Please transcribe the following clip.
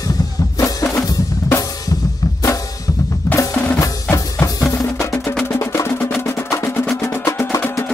(no speech)